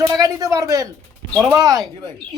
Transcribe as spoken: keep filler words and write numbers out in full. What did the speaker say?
টাকা নিতে পারবেন। বড় ভাই। জি ভাই। কি?